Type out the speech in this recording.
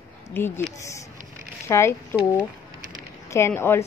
Digits. Chi-2 can also